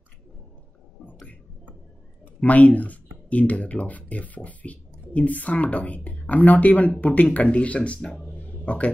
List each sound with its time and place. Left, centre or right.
2.4 s speech: left
8.4 s a sound: left
8.6 s speech: left